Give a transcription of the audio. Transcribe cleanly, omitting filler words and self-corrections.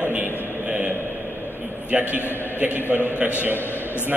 Oni w jakich warunkach się znajdą.